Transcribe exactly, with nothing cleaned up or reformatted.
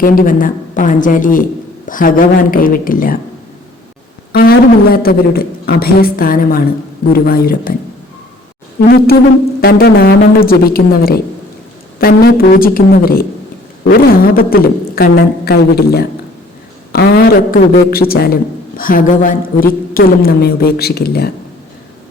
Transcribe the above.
വന്ന പാഞ്ചാലിയെ ഭഗവാൻ കൈവിട്ടില്ല. ആരുമില്ലാത്തവരുടെ അഭയസ്ഥാനമാണ് ഗുരുവായൂരപ്പൻ. നിത്യവും തന്റെ നാമങ്ങൾ ജപിക്കുന്നവരെ, തന്നെ പൂജിക്കുന്നവരെ ഒരാപത്തിലും കണ്ണൻ കൈവിടില്ല. ആരൊക്കെ ഉപേക്ഷിച്ചാലും ഭഗവാൻ ഒരിക്കലും നമ്മെ ഉപേക്ഷിക്കില്ല.